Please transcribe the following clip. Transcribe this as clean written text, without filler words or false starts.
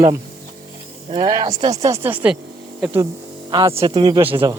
আস্তে আস্তে আস্তে আস্তে একটু। আচ্ছা, তুমি পেশে যাও।